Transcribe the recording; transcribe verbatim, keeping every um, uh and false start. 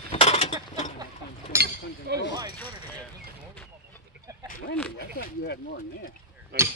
Wendy, I thought you had more than that. Nice.